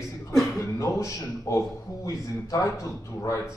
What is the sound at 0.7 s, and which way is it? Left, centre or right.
A man's voice, left.